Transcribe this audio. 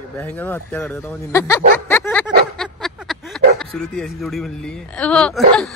बहन मैं हत्या कर देता हूँ। खूबसूरती ऐसी जोड़ी मिल रही है। वो।